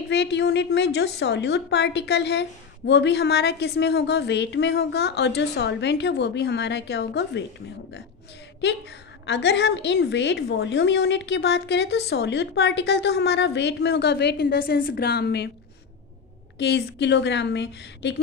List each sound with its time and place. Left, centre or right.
0.1 s a woman's voice: left
8.6 s a woman's voice: left
16.5 s a woman's voice: left